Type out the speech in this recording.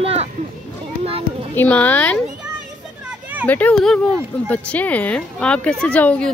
ईमान बेटे, उधर वो बच्चे हैं, आप कैसे जाओगे?